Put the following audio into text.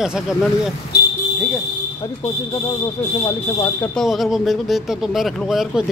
ऐसा करना नहीं है, ठीक है। अभी कोशिश करता हूँ दोस्तों, इसके मालिक से बात करता हूँ, अगर वो मेरे को दे देता तो मैं रख लूँगा यार, कोई।